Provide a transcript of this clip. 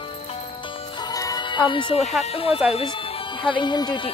So what happened was I was having him do